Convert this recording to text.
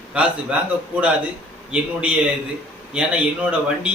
காசு வாங்கக்கூடாது என்னுடைய இது. ஏன்னா என்னோட வண்டி.